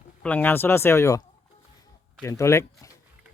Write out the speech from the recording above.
พลังงานโซลาร์เซลล์อยู่ เปลี่ยนตัวเล็ก